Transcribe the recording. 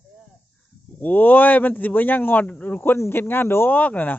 โอ้ย มันสิบ่ยังฮอดคนเฮ็ดงานดอกนั่นน่ะ